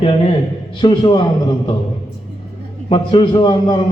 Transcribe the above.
ಕೇಳಿ ಶಿವ ಶಿವ ಅಂದ್ರಂತವ್ರು. ಮತ್ತು ಶಿವ ಶಿವ ಅಂದಾರ.